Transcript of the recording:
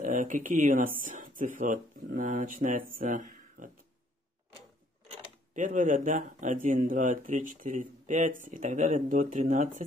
Какие у нас цифры? Вот, начинается от первый ряд, да, 1, 2, 3, 4, 5 и так далее до 13.